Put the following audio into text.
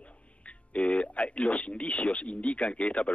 Los indicios indican que esta